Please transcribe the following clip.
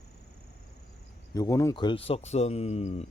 요거는 결석선.